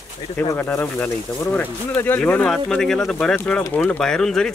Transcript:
हे बघा, नरम झालं इथं, बरोबर आहे. जीवाणू आतमध्ये गेला तर बऱ्याच वेळा बोंड बाहेरून जरी.